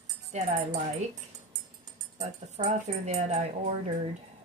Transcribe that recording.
that I like, but the frother that I ordered